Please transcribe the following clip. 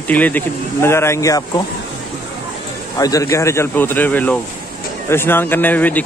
टीले दिख नजर आएंगे आपको। और इधर गहरे जल पे उतरे हुए लोग स्नान करने में भी।